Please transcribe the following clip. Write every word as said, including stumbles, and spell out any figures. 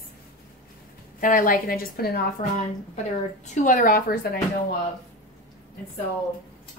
That I like and I just put an offer on, but there are two other offers that I know of. And so.